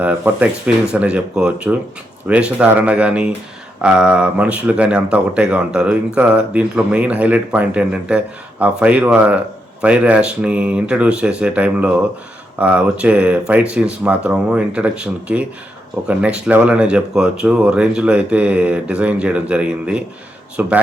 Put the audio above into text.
కొత్త ఎక్స్పీరియన్స్ అనే చెప్పుకోవచ్చు. వేషధారణ కానీ మనుషులు కానీ అంతా ఒకటేగా ఉంటారు. ఇంకా దీంట్లో main highlight point ఏంటంటే ఆ ఫైర్ యాష్ని ఇంట్రడ్యూస్ చేసే టైంలో వచ్చే ఫైట్ సీన్స్ మాత్రము ఇంట్రడక్షన్కి ఒక నెక్స్ట్ లెవెల్ అనే చెప్పుకోవచ్చు. ఓ రేంజ్లో అయితే డిజైన్ చేయడం జరిగింది. సో.